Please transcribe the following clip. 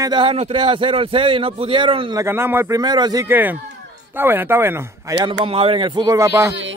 Dejarnos 3-0 el Cedi y no pudieron, le ganamos el primero, así que está bueno, está bueno. Allá nos vamos a ver en el fútbol, papá.